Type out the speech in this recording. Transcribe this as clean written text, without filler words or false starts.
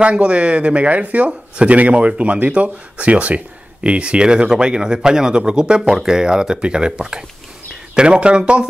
Rango de megahercios se tiene que mover tu mandito sí o sí. Y si eres de otro país que no es de España, no te preocupes porque ahora te explicaré por qué. ¿Tenemos claro entonces?